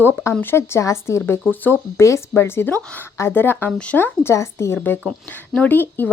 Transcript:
Soap ಅಂಶ ಜಾಸ್ತಿ ಇರಬೇಕು. ಸೋಪ್ ಬೇಸ್ ಬಳಸಿದ್ರು ಅದರ ಅಂಶ ಜಾಸ್ತಿ ಇರಬೇಕು. ನೋಡಿ.